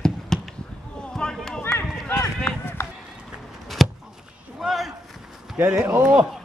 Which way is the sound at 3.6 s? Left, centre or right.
Centre.